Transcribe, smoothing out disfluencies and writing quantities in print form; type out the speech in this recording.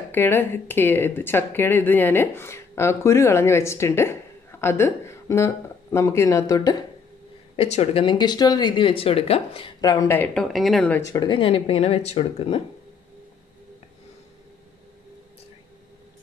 ചക്കയുടെ ഇത് ഞാൻ കുരു കളഞ്ഞ് വെച്ചിട്ടുണ്ട്. അത് ഒന്ന് നമുക്കിതിനകത്തോട്ട് വെച്ച് കൊടുക്കാം. നിങ്ങൾക്ക് ഇഷ്ടമുള്ള രീതി വെച്ച് കൊടുക്കാം, റൗണ്ടായിട്ടോ എങ്ങനെയുള്ള വെച്ച് കൊടുക്കാം. ഞാനിപ്പോൾ ഇങ്ങനെ വെച്ച് കൊടുക്കുന്നു.